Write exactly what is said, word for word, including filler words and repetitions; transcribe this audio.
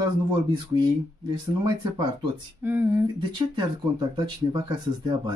Nu vorbiți cu ei, deci să nu mai țepar toți. Mm-hmm. De ce te-ar contacta cineva ca să-ți dea bani?